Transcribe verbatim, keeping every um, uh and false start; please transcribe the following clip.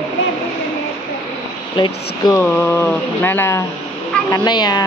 Let's go Nana Kannayya.